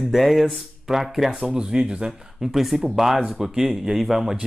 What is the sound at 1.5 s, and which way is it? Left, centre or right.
Speech, centre.